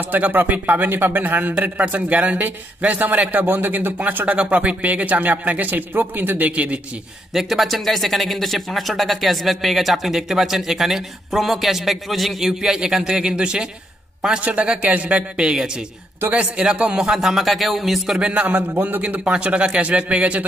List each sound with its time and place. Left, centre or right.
0.0 s speech: right
3.5 s speech: right
7.3 s speech: centre
12.4 s a man's voice: centre
14.4 s speech: right
15.4 s a man's voice: centre
16.3 s speech: right
16.6 s a man's voice: centre
17.1 s speech: centre
18.1 s speech: right
18.5 s speech: right
19.0 s speech: right